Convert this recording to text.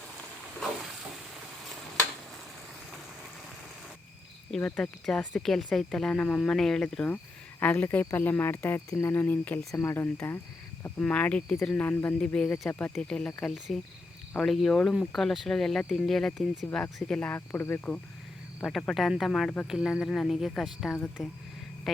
ಇವತ್ತು ಜಾಸ್ತಿ ಕೆಲಸ ಇತ್ತಲ್ಲ, ನಮ್ಮಮ್ಮನೇ ಹೇಳಿದ್ರು ಹಾಗಲಕಾಯಿ ಪಲ್ಯ ಮಾಡ್ತಾಯಿರ್ತೀನಿ ನಾನು, ನೀನು ಕೆಲಸ ಮಾಡು ಅಂತ. ಪಾಪ ಮಾಡಿಟ್ಟಿದ್ರು. ನಾನು ಬಂದು ಬೇಗ ಚಪಾತಿ ಹಿಟ್ಟೆಲ್ಲ ಕಲಸಿ ಅವಳಿಗೆ 7:45 ಅಷ್ಟರೊಳಗೆಲ್ಲ ತಿಂಡಿ ಎಲ್ಲ ತಿನ್ನಿಸಿ ಬಾಕ್ಸಿಗೆಲ್ಲ ಹಾಕ್ಬಿಡ್ಬೇಕು. ಪಟ ಪಟ ಅಂತ ಮಾಡಬೇಕಿಲ್ಲ ಅಂದರೆ ನನಗೆ ಕಷ್ಟ ಆಗುತ್ತೆ.